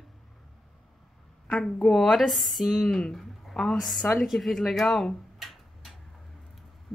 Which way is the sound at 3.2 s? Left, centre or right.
Centre.